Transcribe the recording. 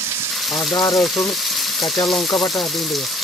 আদা রসুন কাঁচা লঙ্কা বাটা দিয়ে দেবো।